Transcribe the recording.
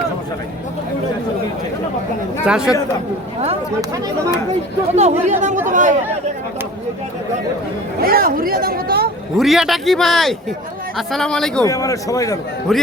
400। হুরিয়াটা কি ভাই? আসসালামু আলাইকুম। সবাই গেল। হুরিয়া।